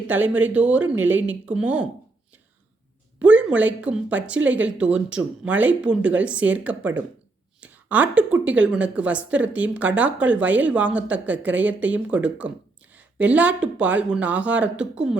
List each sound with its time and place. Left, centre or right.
0.1 s a woman's voice: centre
3.2 s a woman's voice: centre